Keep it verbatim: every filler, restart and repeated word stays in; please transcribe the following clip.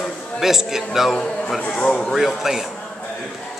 Biscuit dough, but it was rolled real thin.